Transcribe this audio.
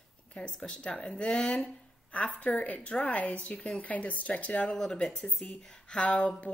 Kind of squish it down. And then after it dries, you can kind of stretch it out a little bit to see how